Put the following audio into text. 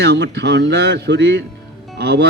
আমার ঠান্ডা শরীর আবার।